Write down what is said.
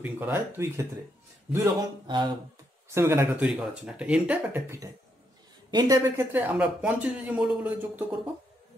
করা হয় দুই ক্ষেত্রে, দুই রকম সেমিকন্ডাক্টর তৈরি করার জন্য, একটা এন টাইপ, একটা P type. N টাইপের ক্ষেত্রে আমরা পঞ্চযোজী মৌলগুলোকে যুক্ত করব।